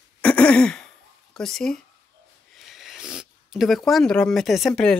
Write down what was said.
Così, dove qua andrò a mettere sempre.